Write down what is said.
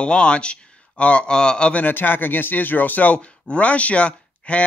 Launch of an attack against Israel. So Russia